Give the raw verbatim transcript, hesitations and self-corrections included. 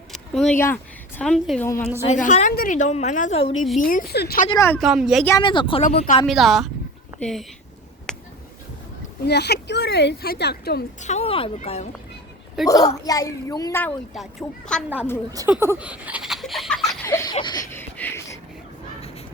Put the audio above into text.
오늘 그냥 사람들이 너무 많아서 아니, 그냥 사람들이 너무 많아서 우리 민수 찾으러 겸 얘기하면서 걸어볼까 합니다. 네. 오늘 학교를 살짝 좀 타고 가볼까요? 일단 어, 야, 이 용나무 있다. 조판나무.